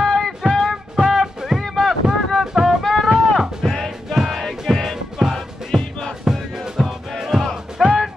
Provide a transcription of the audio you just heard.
原発今すぐ止めろ。仙台原発今すぐ止めろ。仙